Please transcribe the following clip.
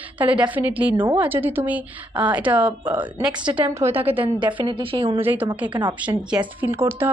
তাহলে definitely no. আর যদি তুমি এটা নেক্সট অ্যাটেম্প্ট হয়ে থাকে, দেন ডেফিনেটলি সেই অনুযায়ী তোমাকে এখানে option yes feel করতে হবে।